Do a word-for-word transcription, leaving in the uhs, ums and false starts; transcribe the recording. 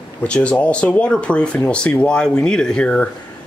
which is also waterproof, and you'll see why we need it here.